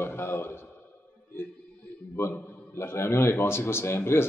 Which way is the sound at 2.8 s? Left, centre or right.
Left.